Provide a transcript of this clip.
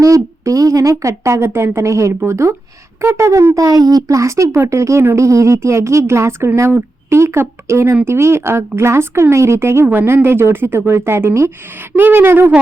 ಬೇಗನೆ ಕಟ್ಟಾಗುತ್ತೆ ಅಂತಲೇ ಹೇಳ್ಬೋದು. ಕಟ್ಟಾದಂಥ ಈ ಪ್ಲಾಸ್ಟಿಕ್ ಬಾಟಲ್ಗೆ ನೋಡಿ, ಈ ರೀತಿಯಾಗಿ ಗ್ಲಾಸ್ಗಳನ್ನ, ಟೀ ಕಪ್ ಏನಂತೀವಿ, ಆ ಗ್ಲಾಸ್ಗಳನ್ನ ಈ ರೀತಿಯಾಗಿ ಒಂದೊಂದೇ ಜೋಡಿಸಿ ತಗೊಳ್ತಾ ಇದ್ದೀನಿ. ನೀವೇನಾದರೂ